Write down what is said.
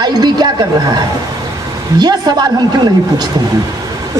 IB क्या कर रहा है? ये सवाल हम क्यों नहीं पूछते हैं?